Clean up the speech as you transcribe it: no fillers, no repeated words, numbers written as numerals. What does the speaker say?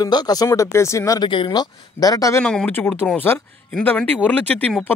இருந்தால் கஸ்டமர்கிட்ட பேசி என்ன ரேட்டு கேட்குறீங்களோ டேரெக்டாகவே நாங்கள் முடிச்சு கொடுத்துருவோம் சார். இந்த வண்டி 1,30,000.